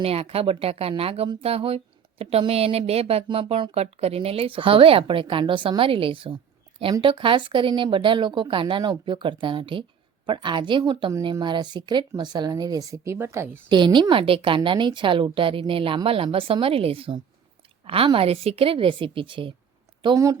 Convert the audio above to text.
અને આખા બટાકા ના ગમતા હોય તો તમે એને બે ભાગમાં પણ કટ કરીને લઈ શકો. હવે આપણે કાંદો સમારી લઈશું. એમ તો ખાસ કરીને બધા લોકો કાંદાનો ઉપયોગ કરતા નથી, પણ આજે હું તમને મારા સિક્રેટ મસાલાની રેસીપી બતાવીશ. તેની માટે કાંદાની છાલ ઉતારીને લાંબા લાંબા સમારી લઈશું. આ મારી સિક્રેટ રેસીપી છે, તો હું